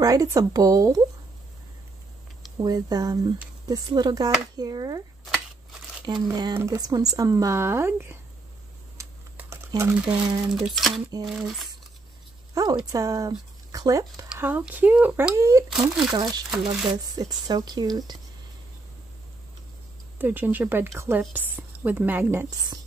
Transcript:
Right? It's a bowl with this little guy here. And then this one's a mug. And then this one is, oh, it's a clip. How cute, right? Oh my gosh, I love this. It's so cute. They're gingerbread clips with magnets.